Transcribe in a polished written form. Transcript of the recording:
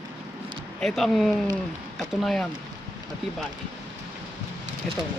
Ito ang katunayan, matibay. Ito.